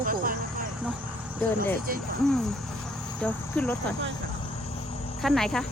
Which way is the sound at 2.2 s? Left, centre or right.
Centre.